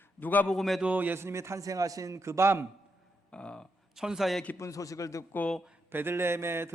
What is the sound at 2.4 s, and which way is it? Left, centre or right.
Speech, right.